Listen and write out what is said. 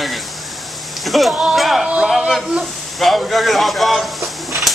Good job, Robin. Robin, can I get a high five?